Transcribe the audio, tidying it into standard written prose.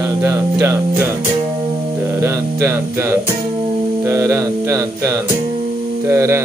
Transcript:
Dun dun dun dun dun dun dun dun dun dun.